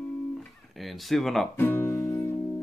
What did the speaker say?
And 7 Up.